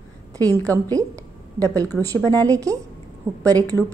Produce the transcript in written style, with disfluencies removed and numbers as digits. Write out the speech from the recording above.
3 incomplete double crochet बना लेंगे, hook पर एक लूप।